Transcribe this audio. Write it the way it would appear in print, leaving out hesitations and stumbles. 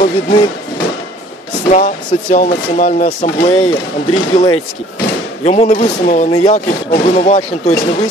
Провідник СНА Соціал-національної асамблеї Андрій Білецький. Йому не висунули ніяких обвинувачень, тобто не.